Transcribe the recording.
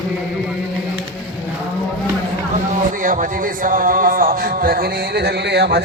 മജ്ലിസാ, തഹ്ലീൽ ചൊല്ലിയ.